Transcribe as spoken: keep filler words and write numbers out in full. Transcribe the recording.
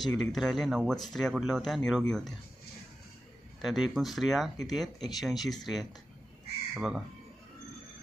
शिकले किती राहिले? नव्वद स्त्रिया कुठल्या होत्या? निरोगी होत्या. त्यात एकूण स्त्रिया किती आहेत? एकशे ऐंशी स्त्रिया आहेत. हे बघा.